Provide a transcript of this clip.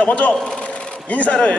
먼저 인사를.